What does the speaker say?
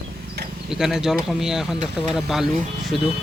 এখানে জল কমিয়ে এখন দেখতে পারা বালু শুধু।